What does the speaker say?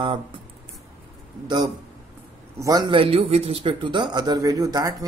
the one value with respect to the other value. That